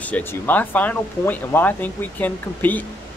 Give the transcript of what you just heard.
You. My final point and why I think we can compete.